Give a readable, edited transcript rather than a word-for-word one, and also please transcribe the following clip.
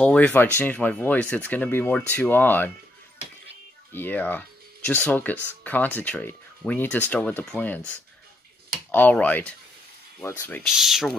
Oh, if I change my voice, it's gonna be more too odd. Yeah. Just focus. Concentrate. We need to start with the plans. Alright. Let's make sure.